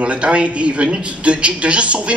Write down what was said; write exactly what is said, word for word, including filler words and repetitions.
Le temps est venu de, de, de juste sauver.